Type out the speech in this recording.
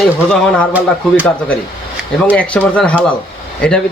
এই হোজাহন হারবালটা খুবই কার্যকারী এবং 100% হালাল। এটা।